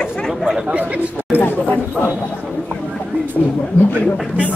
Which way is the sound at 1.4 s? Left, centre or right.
Left.